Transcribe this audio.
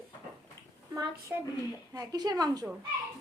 মাংস দিয়ে। হ্যাঁ, কিসের মাংস?